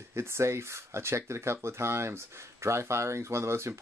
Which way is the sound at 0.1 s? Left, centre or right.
Right.